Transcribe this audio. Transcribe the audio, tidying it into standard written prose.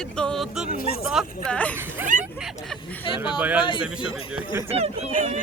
Doğdum Muzaffer. Merve bayağı izlemiş o videoyu.